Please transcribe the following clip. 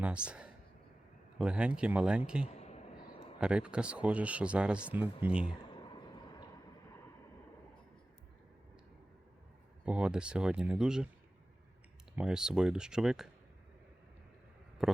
У нас легенький, маленький, а рибка схоже, що зараз на дні. Погода сьогодні не дуже. Маю з собою дощовик.